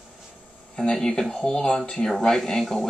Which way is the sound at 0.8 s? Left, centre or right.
Centre.